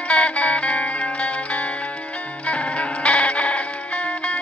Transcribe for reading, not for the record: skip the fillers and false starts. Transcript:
(no speech)